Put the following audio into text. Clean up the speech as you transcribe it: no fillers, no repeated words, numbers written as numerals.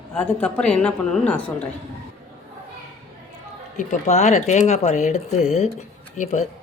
அதுக்கப்புறம் என்ன பண்ணணும்னு நான் சொல்கிறேன். இப்போ பாறை, தேங்காய் பாறை எடுத்து இப்போ.